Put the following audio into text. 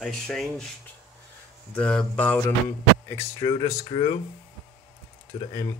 I changed the Bowden extruder screw to the